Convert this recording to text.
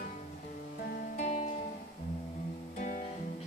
(no speech)